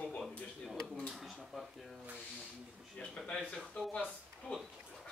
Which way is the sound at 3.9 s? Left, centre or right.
Left.